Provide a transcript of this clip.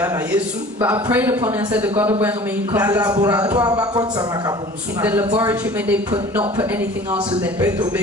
Na Yesu. But I prayed upon it and said, "The God of Wenga, may you cover this blood. Laboratoire bakotisa makambo mosusu. In the laboratory, may they not put anything else with it." Mpe.